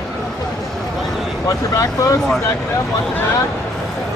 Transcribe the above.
Watch your back, folks. He's backing up. Watch your back.